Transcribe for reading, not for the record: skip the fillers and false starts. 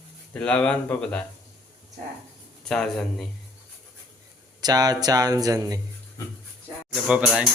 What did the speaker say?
લાવવાનું પપ્પા. ચાર. ચાર જણની ચા, ચાર જણની. એટલે પપ્પા.